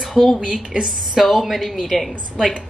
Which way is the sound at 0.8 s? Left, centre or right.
Centre.